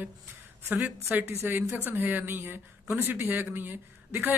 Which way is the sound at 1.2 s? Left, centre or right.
Right.